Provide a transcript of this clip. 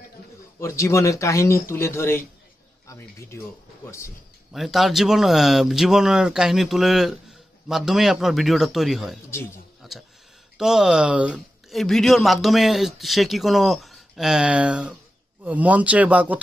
ওর জীবনের কাহিনী তুলে ধরেই আমি ভিডিও করছি। মানে তার জীবনের কাহিনী তুলে মাধ্যমেই আপনার ভিডিওটা তৈরি হয়? জি জি। আচ্ছা, তো এই ভিডিওর মাধ্যমে সে কি কোনো মঞ্চে বা কোথাও?